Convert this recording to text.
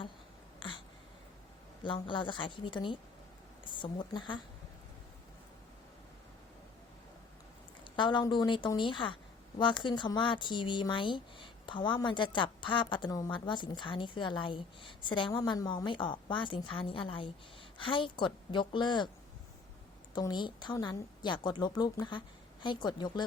อ่ะ ลองเราจะขายทีวีตัวนี้ สมมุตินะคะ เราลองดูในตรงนี้ค่ะ ว่าขึ้นคำว่าทีวีไหม เพราะว่ามันจะจับภาพอัตโนมัติว่าสินค้านี้คืออะไร แสดงว่ามันมองไม่ออกว่าสินค้านี้อะไร ให้กดยกเลิก ตรงนี้เท่านั้นอย่ากดลบรูปนะคะ ให้กดยกเลิก